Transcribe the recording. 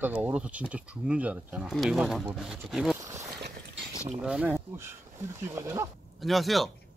다가 얼어서 진짜 죽는 줄 알았잖아. 한번 입어봐. 뭐 입어. 중간에 이렇게 입어야 되나? 안녕하세요.